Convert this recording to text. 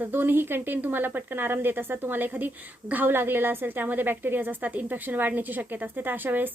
दोन्ही कंटेन तुम्हाला पटकन आराम देत असतात. तुम्हाला एखादी घाव लागलेला असेल, त्यामध्ये बॅक्टेरियाज असतात, इन्फेक्शन वाढण्याची शक्यता असते, तर अशा वेळेस.